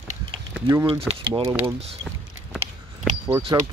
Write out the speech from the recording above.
Humans are smaller ones. For example,